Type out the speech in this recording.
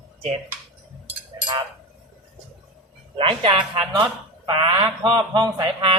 7นะครับ หลังจากขันน็อตฝาครอบห้องสายพาน